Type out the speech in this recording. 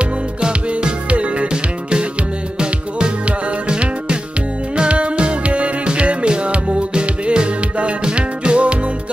Nunca pensé que yo me iba a encontrar una mujer que me amó de verdad. Yo nunca.